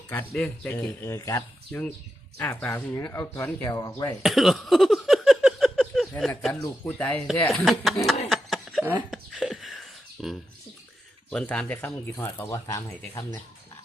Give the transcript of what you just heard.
กัดเด้อแต่กี้ เออกัด ยังอ้าปากยังเอาถอนแขวออกไว้แค่น่ะกัดลูกกูตายแท้ อืม วันถามจะค้ำกินหอดเขาว่าถามให้จะค้ำเนี่ย